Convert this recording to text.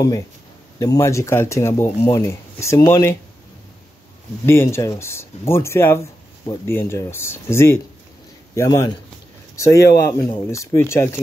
Me the magical thing about money. You see, money, dangerous. Good fi have, but dangerous. Is it? Yeah, man. So here what me now, the spiritual thing.